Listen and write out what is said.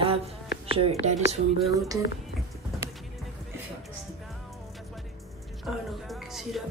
I have shirt that is from Burlington. If y'all can see. I don't know if you can see that.